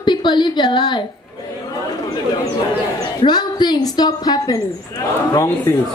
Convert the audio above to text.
People live your life. Wrong things stop happening. Wrong things.